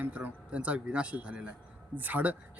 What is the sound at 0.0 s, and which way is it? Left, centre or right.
Speech, centre.